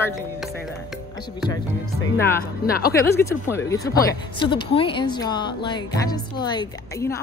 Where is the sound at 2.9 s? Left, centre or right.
Centre.